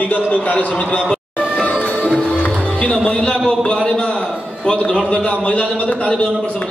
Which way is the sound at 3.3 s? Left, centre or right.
Centre.